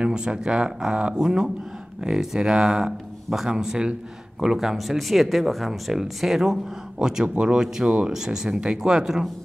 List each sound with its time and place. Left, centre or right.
0.0 s speech: centre